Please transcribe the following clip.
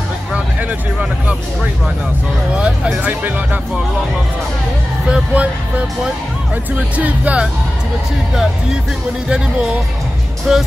Around the energy around the club is great right now. So All right. And it ain't been like that for a long, long time. Fair point, fair point. And to achieve that, do you think we need any more?